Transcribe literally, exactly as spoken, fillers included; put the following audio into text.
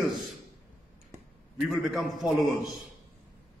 We will become followers.